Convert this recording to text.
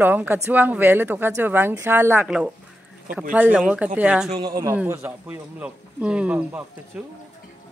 Lawm ka chhuang ve lutuk a, chuvangin thla lak loh ka phal lo a ka tia. Khawpui chhunga awmah pawh zahpui awm lo, hei bak bak te chu.